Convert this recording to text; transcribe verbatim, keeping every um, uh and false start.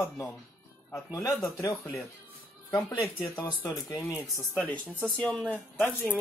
Одном. От нуля до трёх лет. В комплекте этого столика имеется столешница съемная, также имеется.